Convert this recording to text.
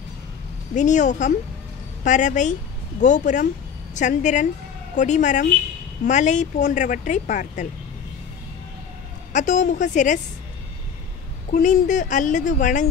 விநியோகம், பறவை, கோபுரம், சந்திரன், கொடிமரம், மலை போன்றவற்றை பார்த்தல். அதோமுக சிரஸ், குனிந்து அல்லது.